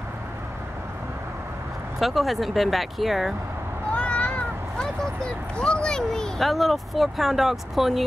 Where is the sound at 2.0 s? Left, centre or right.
Centre.